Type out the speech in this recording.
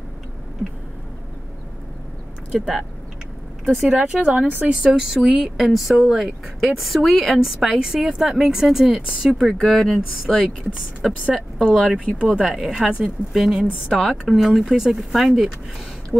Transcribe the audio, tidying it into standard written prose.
Get that. The sriracha is honestly so sweet and so like, it's sweet and spicy, if that makes sense, and it's super good, and it's like, it's upset a lot of people that it hasn't been in stock, and the only place I could find it